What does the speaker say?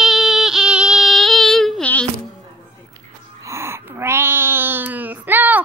Brains. No!